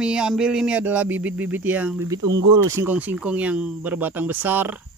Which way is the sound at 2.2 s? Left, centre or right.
Right.